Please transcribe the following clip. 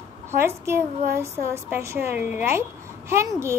Horse give us a special ride. Hen gave.